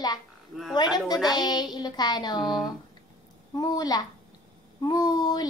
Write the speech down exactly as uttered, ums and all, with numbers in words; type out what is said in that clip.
Word of the day, Ilocano. Mula. Mula.